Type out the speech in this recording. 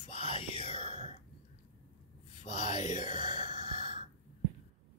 Fire. Fire.